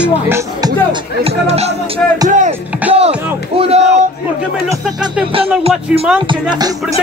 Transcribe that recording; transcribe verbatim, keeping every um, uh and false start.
tres, dos, uno. Porque me lo sacan temprano al guachimán que le hace prender.